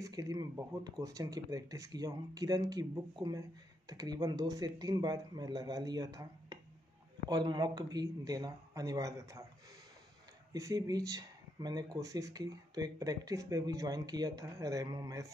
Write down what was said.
इसके लिए मैं बहुत क्वेश्चन की प्रैक्टिस किया हूँ। किरण की बुक को मैं तकरीबन 2 से 3 बार मैं लगा लिया था और मॉक भी देना अनिवार्य था। इसी बीच मैंने कोशिश की तो एक प्रैक्टिस पे भी ज्वाइन किया था रेमो मैथ्स।